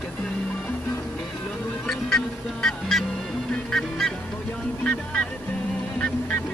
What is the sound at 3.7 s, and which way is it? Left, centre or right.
Goose, centre.